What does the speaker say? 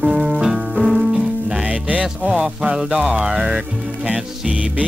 Night is awful dark, can't see.